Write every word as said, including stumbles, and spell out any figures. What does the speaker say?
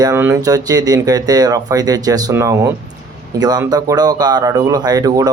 నుంచి వచ్చి దీనికైతే రఫ్ అయితే చేస్తున్నాము. ఇదంతా కూడా ఒక ఆరు అడుగులు హైట్ కూడా.